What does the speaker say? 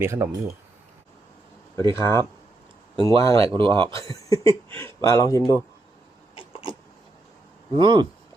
มีขนมอยู่ สวัสดีครับ มึงว่างแหละกูดูออก มาลองชิมดู